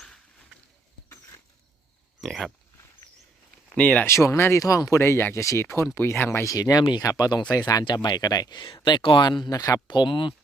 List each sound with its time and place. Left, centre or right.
2.2 s speech: centre
3.7 s speech: centre
4.0 s speech: left
4.6 s speech: left
4.9 s speech: left
6.0 s speech: left
6.4 s speech: left
7.9 s speech: left
8.5 s speech: left
9.5 s speech: left
9.9 s speech: left